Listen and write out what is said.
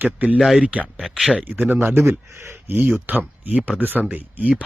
ത്തില്ലായിരിക്കാം. പക്ഷേ ഇതിന്റെ നടുവിൽ ഈ യുദ്ധം, ഈ പ്രതിസന്ധി, ഈ